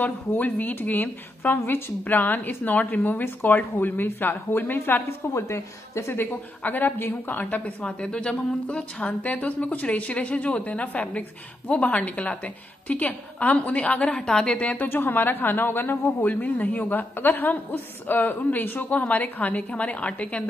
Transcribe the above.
Or whole wheat grain from which bran is not removed is called wholemeal flour. Wholemeal flour किसको बोलते हैं? जैसे देखो, अगर आप गेहूं का आटा पिसवाते हैं तो जब हम उनको छानते हैं तो उसमें कुछ रेशे रेशे जो होते हैं ना, फैब्रिक्स, वो बाहर निकल आते हैं, ठीक है। हम उन्हें अगर हटा देते हैं तो जो हमारा खाना होगा ना वो होल मील नहीं होगा। अगर हम उन रेशों को हमारे खाने के, हमारे आटे के अंदर